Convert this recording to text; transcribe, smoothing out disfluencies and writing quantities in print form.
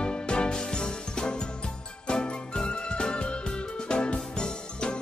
(no speech)